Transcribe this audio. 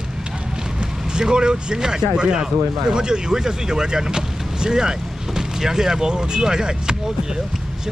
1000块了，1000 下一天还是会卖。你看这油花这水就来食，1000遐，一人起来无手啊，遐，1000块一个。